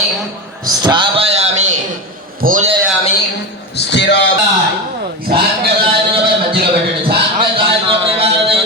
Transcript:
స్థాపయామి పూజయామి స్థిరో. సాంగసాయంత్ర మధ్యలో పెట్టండి. సాంగసాయంత్ర.